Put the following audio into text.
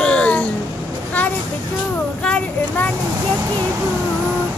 غرق تو غرق من یکی بود.